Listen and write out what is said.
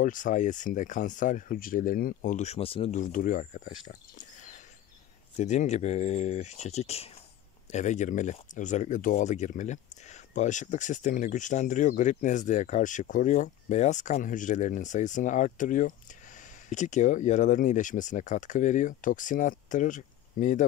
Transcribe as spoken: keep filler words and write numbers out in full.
Sayesinde kanser hücrelerinin oluşmasını durduruyor arkadaşlar. Dediğim gibi kekik eve girmeli. Özellikle doğalı girmeli. Bağışıklık sistemini güçlendiriyor. Grip nezleye karşı koruyor. Beyaz kan hücrelerinin sayısını arttırıyor. Kekik yağı yaraların iyileşmesine katkı veriyor. Toksin attırır. Mide